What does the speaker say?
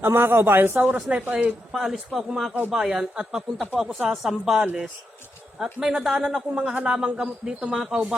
Ang mga kaubayan, sa oras na ito ay paalis po ako mga kaubayan at papunta po ako sa Zambales. At may nadaanan ako mga halamang gamot dito mga kaubayan.